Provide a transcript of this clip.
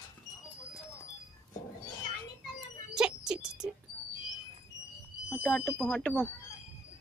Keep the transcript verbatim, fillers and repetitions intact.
చి చి చి చి. అటు అటు పో, అటు పో.